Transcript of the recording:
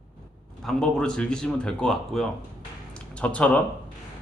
방법으로 즐기시면 될 것 같고요. 저처럼.